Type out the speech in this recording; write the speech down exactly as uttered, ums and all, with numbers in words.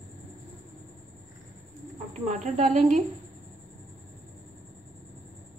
अब टमाटर डालेंगे।